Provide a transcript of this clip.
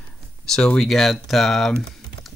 So we get